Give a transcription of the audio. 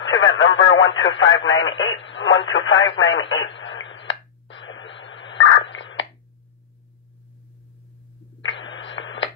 Event number 12598, 12598.